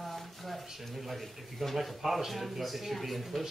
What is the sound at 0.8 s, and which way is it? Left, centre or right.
Speech, centre.